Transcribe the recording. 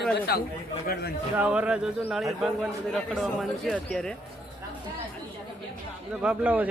આ વરરાજો જો નાળિયેર ભાંગવાનું બધું રખડવામાં છે અત્યારે. બધા બાબલાઓ છે.